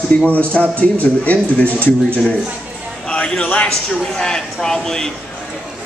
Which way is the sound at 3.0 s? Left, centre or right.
Centre.